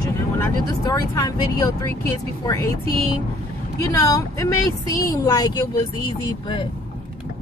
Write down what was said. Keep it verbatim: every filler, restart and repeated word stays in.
And when I did the story time video, three kids before eighteen, you know, it may seem like it was easy, but